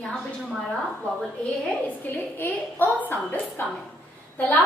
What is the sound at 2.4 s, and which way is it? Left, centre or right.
A woman's voice, left.